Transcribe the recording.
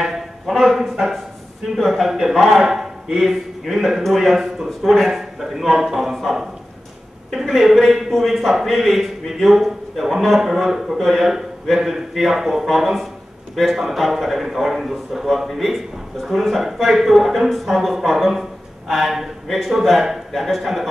One of the things that seem to help a lot is giving the tutorials to the students that involve problem solving. Typically, every 2 weeks or 3 weeks, we give a 1 hour tutorial where there will be 3 or 4 problems based on the topics that have been covered in those 2 or 3 weeks. The students are required to attempt to solve those problems and make sure that they understand the